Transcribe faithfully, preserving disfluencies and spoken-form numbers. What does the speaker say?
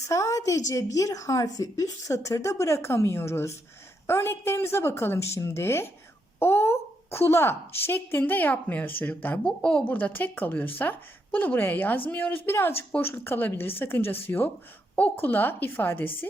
Sadece bir harfi üst satırda bırakamıyoruz. Örneklerimize bakalım şimdi. O kula şeklinde yapmıyoruz çocuklar. Bu o burada tek kalıyorsa bunu buraya yazmıyoruz. Birazcık boşluk kalabilir, sakıncası yok. Okula ifadesi.